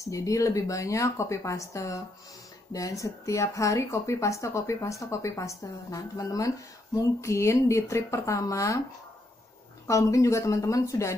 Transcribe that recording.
Jadi lebih banyak copy paste. Dan setiap hari copy paste, copy paste, copy paste. Nah, teman-teman, mungkin di trip pertama, kalau mungkin juga teman-teman sudah.